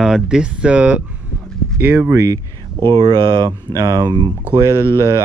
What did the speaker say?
This aviary or quail.